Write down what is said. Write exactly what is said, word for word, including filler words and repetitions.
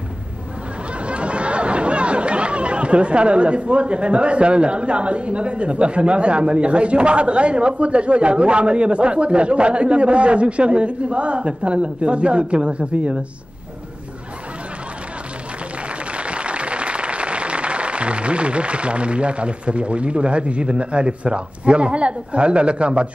انت بس تعال لك. بدي فوت يا أخي، ما بقدر. تعال لك. اعمل لي عملية، ما بقدر فوت. أخي ما في عملية. يا أخي جيب واحد غيري، ما بفوت لجوا. يعني مو عملية بس ما بفوت لجوا. تعال لك بس بدي ارجيك شغله. اتركني بقى. لك تعال لك بدي ارجيك الكاميرا خفيه بس. جهزي لي غرفة العمليات على السريع وقولي له لهادي يجيب النقالة بسرعة. يلا هلا هلا دكتور. هلا لكان بعد.